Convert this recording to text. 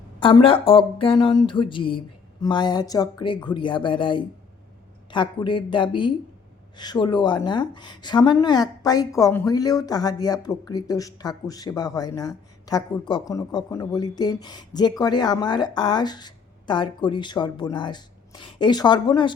আমরা অজ্ঞানন্ধ জীব, মায়াচক্রে ঘুরিয়া বেড়াই। ঠাকুরের দাবি 16 আনা, সামান্য এক পাই কম হইলেও তাহা দিয়া প্রকৃত ঠাকুর সেবা হয় না। ঠাকুর কখনো কখনো বলিতেন, যে করে আমার আশ তার করি সর্বনাশ। এই সর্বনাশ।